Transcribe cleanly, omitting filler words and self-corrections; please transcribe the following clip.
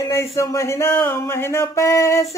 नहीं सो महीना महीना पैसे।